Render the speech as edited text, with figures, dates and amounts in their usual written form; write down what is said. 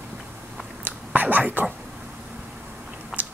I like them.